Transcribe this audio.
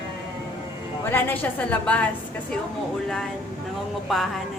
Wala na siya sa labas kasi umuulan. Nangungupahan na.